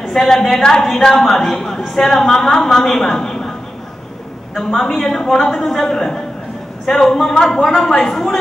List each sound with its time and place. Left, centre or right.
0.1 s a woman's voice: centre
4.7 s a woman's voice: centre